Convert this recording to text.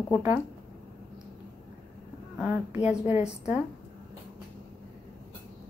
কোটা আর পেঁয়াজ বেরেস্তা।